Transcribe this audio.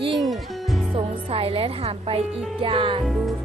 ยิ่งสงสัยและถามไปอีกอย่างดู